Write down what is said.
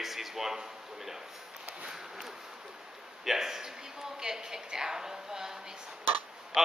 Sees one, let me know. Yes? Do people get kicked out of Mason?